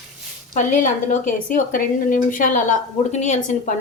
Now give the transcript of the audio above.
పల్లీలు అందులోకి వేసి ఒక 2 నిమిషాలు అలా ఉడికనియాల్సిన పని.